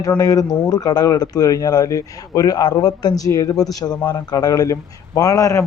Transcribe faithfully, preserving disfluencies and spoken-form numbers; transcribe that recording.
ഒരു നൂറ് കടകൾ എടുത്തു കഴിഞ്ഞാൽ അതിൽ ഒരു അറുപത്തഞ്ച് എഴുപത് ശതമാനം കടകളിലും വളരെ.